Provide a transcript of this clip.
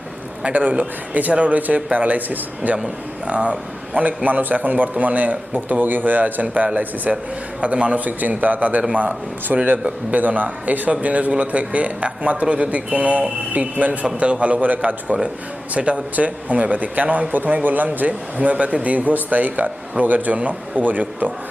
এটা রইল। এছাড়াও রয়েছে প্যারালাইসিস, যেমন অনেক মানুষ এখন বর্তমানে ভুক্তভোগী হয়ে আছেন প্যারালাইসিসের, তাদের মানসিক চিন্তা, তাদের শরীরে বেদনা, এইসব জিনিসগুলো থেকে একমাত্র যদি কোনো ট্রিটমেন্ট সবথেকে ভালো করে কাজ করে সেটা হচ্ছে হোমিওপ্যাথি। কেন আমি প্রথমেই বললাম যে হোমিওপ্যাথি দীর্ঘস্থায়ী রোগের জন্য উপযুক্ত।